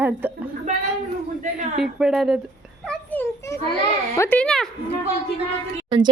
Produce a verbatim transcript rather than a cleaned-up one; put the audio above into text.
ಅಂತ ಈಗ ಬೇಡ ಅನ್ನೋದು. ಮತ್ತೀನ. ಸಂಜೆ.